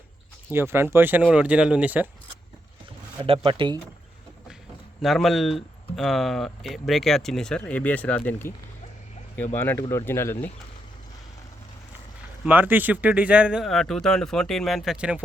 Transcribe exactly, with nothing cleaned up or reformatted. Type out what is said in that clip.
ఇక front position కూడా original ఉంది సార్. అడ్డపట్టి నార్మల్ బ్రేకే వచ్చింది సార్, ఏబిఎస్ రాదు దీనికి. ఇక బానట్ కూడా ఒరిజినల్ ఉంది. Maruti Swift Dzire two thousand fourteen manufacturing.